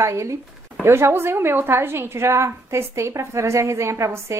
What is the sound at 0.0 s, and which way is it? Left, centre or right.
Speech, right.